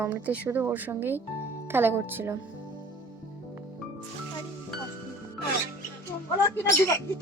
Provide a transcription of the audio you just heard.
অমৃতেশ শুধু ওর সঙ্গেই খেলা করছিল।